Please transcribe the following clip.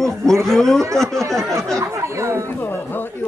Murdu.